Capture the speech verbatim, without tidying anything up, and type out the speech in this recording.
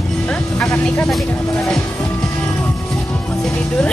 Hah? Akad nikah tadi kenapa nggak datang? Masih tidur.